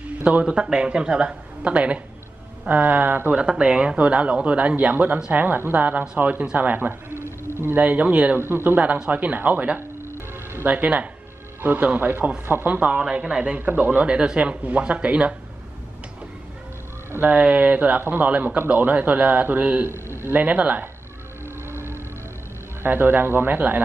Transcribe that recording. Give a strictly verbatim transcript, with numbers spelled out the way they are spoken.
Tôi tôi tắt đèn xem sao đã. Tắt đèn đi. À, tôi đã tắt đèn nha, tôi đã lộn, tôi đã giảm bớt ánh sáng là chúng ta đang soi trên sa mạc nè. Đây giống như là chúng ta đang soi cái não vậy đó. Đây cái này, tôi cần phải phóng, phóng, phóng to này cái này lên cấp độ nữa để tôi xem quan sát kỹ nữa. Đây tôi đã phóng to lên một cấp độ nữa để tôi là tôi lên nét nó lại. Hay tôi đang gom nét lại nè.